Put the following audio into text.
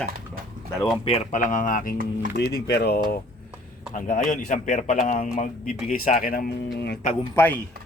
Diba? Dalawang pair pa lang ang aking breeding pero hanggang ngayon isang pair pa lang ang magbibigay sa akin ng tagumpay.